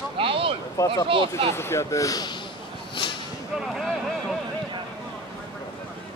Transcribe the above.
În fața porții trebuie să fii atent.